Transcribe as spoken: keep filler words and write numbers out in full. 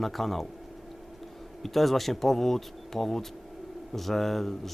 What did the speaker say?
Na kanał. I to jest właśnie powód, powód, że,